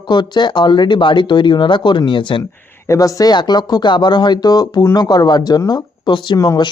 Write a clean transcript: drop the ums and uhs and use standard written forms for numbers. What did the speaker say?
হচ্ছে অলরেডি বাড়ি তৈরি ওনারা করে নিয়েছেন। এবার সেই 1 লক্ষকে আবারও হয়তো পূর্ণ করবার জন্য পশ্চিমবঙ্গ।